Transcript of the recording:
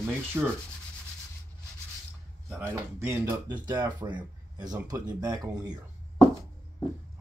Make sure that I don't bend up this diaphragm as I'm putting it back on here.